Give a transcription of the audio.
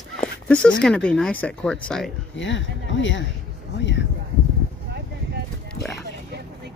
This is going to be nice at Quartzsite. Yeah. Oh, yeah. Oh, yeah. Yeah.